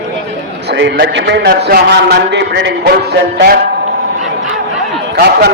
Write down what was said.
Shri Lakshmi Narasimha Nandi breeding bull centre, Kasan.